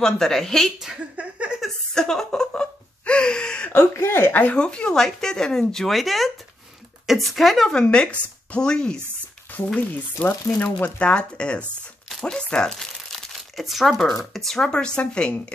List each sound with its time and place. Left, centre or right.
0.0 s speech: centre
0.7 s speech: centre
1.1 s a sound: right
2.0 s a sound: centre
3.9 s speech: left
4.6 s speech: centre
7.7 s speech: centre
10.2 s speech: left
11.1 s speech: centre
12.1 s tearing: centre
12.4 s speech: centre